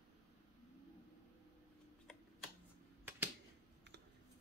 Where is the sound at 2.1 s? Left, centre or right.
Centre.